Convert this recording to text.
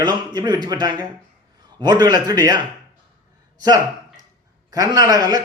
எப்படி வெற்றி பெற்றாங்க? ஓட்டுகளை திருடியா சார்? கர்நாடகாவில்.